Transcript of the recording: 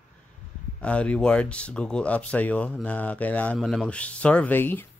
Rewards Google Apps sa'yo na kailangan mo na mag-survey.